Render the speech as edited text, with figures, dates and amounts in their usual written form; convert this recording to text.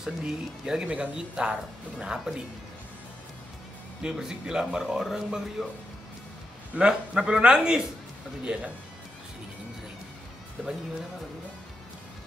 Sedih, dia lagi megang gitar. Lu kenapa, Di? Dia bersih dilamar orang, Bang Rio. Lah, kenapa lu nangis? Kata dia kan. Terus dia genjreng. Depannya gimana, Pak, lagu, Pak?